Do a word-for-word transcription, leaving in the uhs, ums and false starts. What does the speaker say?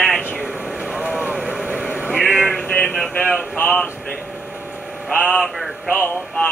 Statue used in the Bill Cosby, Robert Culp.